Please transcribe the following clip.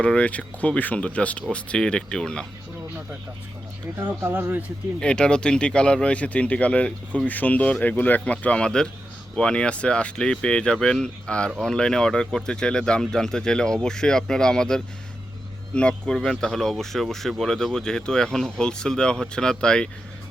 রয়েছে, খুবই সুন্দর, জাস্ট অস্থির একটি ওড়না। পুরো ওড়নাটা কাজ করা। এটারও কালার রয়েছে তিনটা। এটারও তিনটি কালার রয়েছে, তিনটি কালার খুবই সুন্দর। এগুলো একমাত্র আমাদের ওয়ান ইয়ার্সে আসলেই পেয়ে যাবেন। আর অনলাইনে অর্ডার করতে চাইলে, দাম জানতে চাইলে অবশ্যই আপনারা আমাদের নক করবেন, তাহলে অবশ্যই অবশ্যই বলে দেবো। যেহেতু এখন হোলসেল দেওয়া হচ্ছে না, তাই।